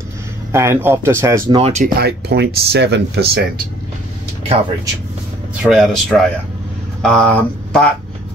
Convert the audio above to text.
And Optus has 98.7% coverage throughout Australia. But